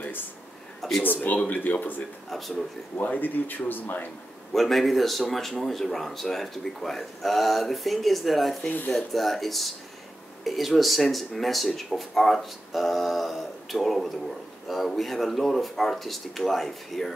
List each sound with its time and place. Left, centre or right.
0.7 s a sound: centre
1.0 s speech: left
2.3 s speech: centre
3.0 s speech: left
4.6 s speech: centre
8.6 s speech: left
8.9 s speech: centre